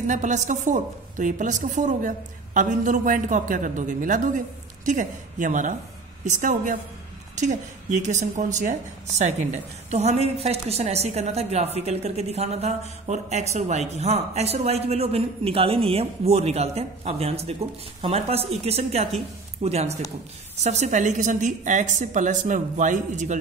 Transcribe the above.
कितना प्लस का 4, तो ये प्लस का 4 हो गया। अब इन दोनों पॉइंट को आप क्या कर दोगे, मिला दोगे, ठीक है। ये हमारा इसका हो गया, ठीक है। ये क्वेश्चन कौन सी है, सेकंड है। तो हमें फर्स्ट क्वेश्चन ऐसे ही करना था, ग्राफिकल करके दिखाना था, और एक्स और वाई की, हाँ एक्स और वाई की वैल्यू अभी निकाले नहीं है, वो और निकालते हैं। आप ध्यान से देखो हमारे पास इक्वेशन क्या थी, वो ध्यान से देखो। सबसे पहले इक्वेशन थी x plus में y =